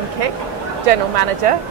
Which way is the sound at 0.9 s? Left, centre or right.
Right.